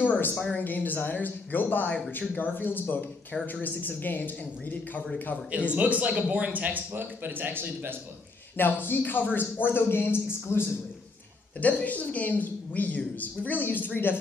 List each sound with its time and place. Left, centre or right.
0.0 s a sound: left
0.6 s speech: left
5.5 s a man's voice: right
8.5 s speech: left
11.6 s speech: left